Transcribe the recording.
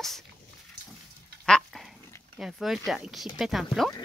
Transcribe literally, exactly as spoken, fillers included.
Ah, il y a Volt qui pète un plomb.